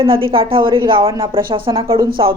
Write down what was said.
नदीकाठावरील गावांना प्रशासनाकडून सावधान.